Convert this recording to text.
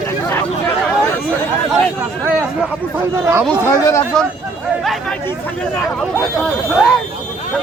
আবু সাইদের একজন।